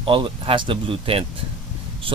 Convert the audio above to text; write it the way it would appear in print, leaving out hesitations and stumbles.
has the blue tint. So